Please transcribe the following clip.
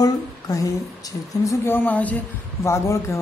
કહે છે. તેને શું કહેવામાં આવે છે? વાગોળ કહેવામાં.